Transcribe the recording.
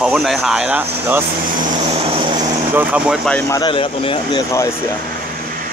ของคนไหนหายนะแล้ว โดนขโมยไปมาได้เลยครับตรงนี้เมียทอยเสีย